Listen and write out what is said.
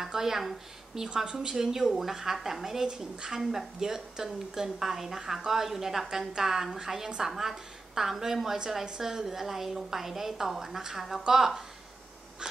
ก็ยังมีความชุ่มชื้นอยู่นะคะ แต่ไม่ได้ถึงขั้นแบบเยอะจนเกินไปนะคะ ก็อยู่ในระดับกลางๆนะคะ ยังสามารถตามด้วยมอยเจอไรเซอร์หรืออะไรลงไปได้ต่อนะคะ แล้วก็